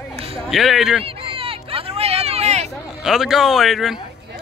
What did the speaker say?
Get Adrian. Other way, other way. Other goal, Adrian.